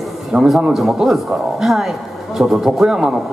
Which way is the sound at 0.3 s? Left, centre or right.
Centre.